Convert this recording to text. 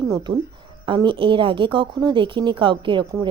নতুন। আমি এর আগে কখনো দেখিনি কাউকে এরকম।